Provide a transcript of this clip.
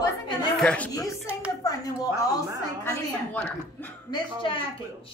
And then you sing the front, and then we'll all sing. Come in. Water. Miss Jackie.